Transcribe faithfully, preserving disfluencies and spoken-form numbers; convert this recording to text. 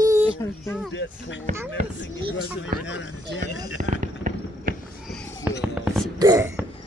Det cord and everything else. Wasn't leaving that unattended. So.